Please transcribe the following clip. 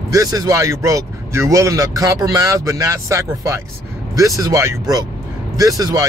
This is why you broke. You're willing to compromise but not sacrifice. This is why you broke. This is why.